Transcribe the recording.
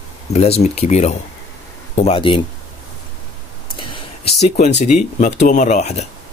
بلازميد كبير اهو. وبعدين ال sequence دي مكتوبة مرة واحدة.